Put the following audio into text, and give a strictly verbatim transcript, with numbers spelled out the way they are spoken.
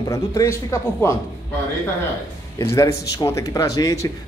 Comprando três, fica por quanto? quarenta reais. Eles deram esse desconto aqui pra gente.